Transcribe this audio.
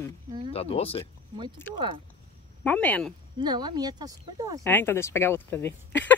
Tá doce? Muito boa. Mais ou menos. Não, a minha tá super doce. É, então deixa eu pegar outra pra ver.